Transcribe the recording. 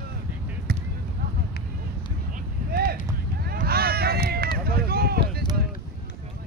How about the defense, fellas?